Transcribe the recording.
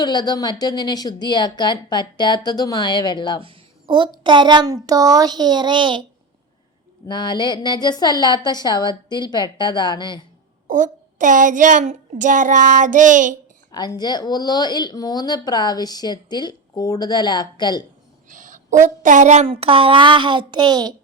ഉള്ളതും മറ്റൊന്നിനെ ശുദ്ധിയാക്കാൻ പറ്റാത്തതുമായ വെള്ളം. ഉത്തരം ത്വാഹിറ്. 4. നജസല്ലാത്ത ശവത്തിൽ പെട്ടതാണ്. ഉത്തരം ജറാദ്. 5. വുളൂഇൽ 3 പ്രാവശ്യത്തിൽ കൂടുതലാക്കൽ. ഉത്തരം കറാഹത്ത്.